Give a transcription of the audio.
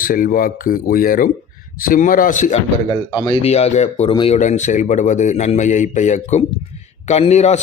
செல்வாக்கு உயரும். சிம்மராசி அன்பர்கள் அமைதியாக பொறுமையுடன் செயல்படுவது நன்மையை பயக்கும். கன்னிராசி.